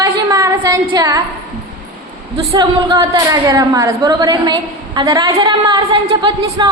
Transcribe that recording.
शिवाजी महाराजांच्या दुसरा मुलगा होता राजाराम महाराज, बरोबर आहे की नाही? आता राजाराम महाराजांच्या पत्नीच नाव.